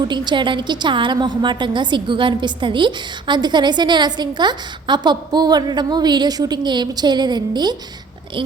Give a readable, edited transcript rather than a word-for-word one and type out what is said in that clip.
Shooting చేయడానికి చాలా మొహమాటంగా సిగ్గుగా అనిపిస్తుంది. అందుకనేసి నేను అసలు ఇంకా ఆ పప్పు వండడము వీడియో షూటింగ్ ఏమి చేయలేదండి.